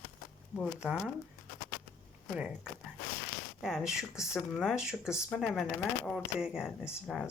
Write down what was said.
Buradan buraya kadar. Yani şu kısımla şu kısmın hemen hemen ortaya gelmesi lazım.